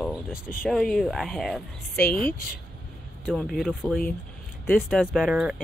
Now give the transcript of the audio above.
So just to show you, I have sage doing beautifully. This does better.